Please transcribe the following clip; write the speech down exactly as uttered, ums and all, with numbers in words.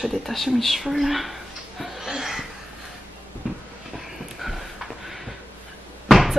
Je vais détacher mes cheveux là.